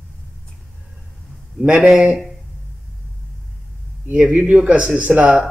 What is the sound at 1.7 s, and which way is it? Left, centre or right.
Speech, centre.